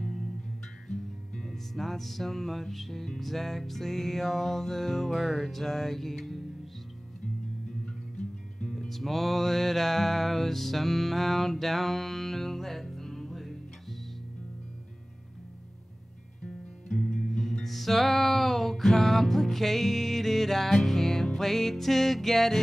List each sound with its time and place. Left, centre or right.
0.0 s music: centre
7.8 s music: centre
8.7 s music: centre
16.4 s music: centre